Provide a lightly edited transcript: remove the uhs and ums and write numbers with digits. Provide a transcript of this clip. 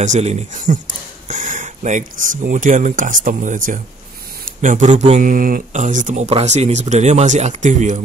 Hasil ini. Next, kemudian custom saja. Nah, berhubung sistem operasi ini sebenarnya masih aktif ya.